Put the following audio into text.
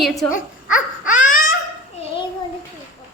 নিয়েছো?